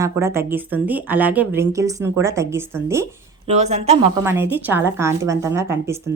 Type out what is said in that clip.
కూడా తగ్గిస్తుంది. అలాగే వ్రింకిల్స్ను కూడా తగ్గిస్తుంది. రోజంతా ముఖం అనేది చాలా కాంతివంతంగా కనిపిస్తుంది.